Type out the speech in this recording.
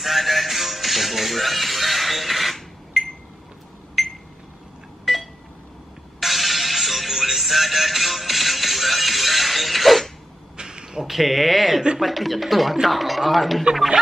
โอเคเดี๋ยวไปเปลี่ยนตัวก่อน